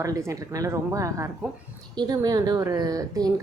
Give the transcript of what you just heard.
Design இருக்கனால ரொம்ப அழகாக இருக்கும். இதுவுமே வந்து ஒரு தேன்.